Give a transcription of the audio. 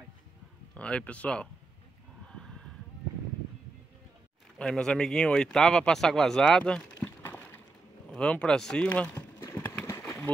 Aí, pessoal. Aí, meus amiguinhos, oitava passaguazada. Vamos pra cima.